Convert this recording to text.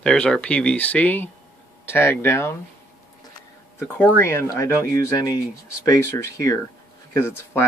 There's our PVC tagged down. The Corian, I don't use any spacers here because it's flat.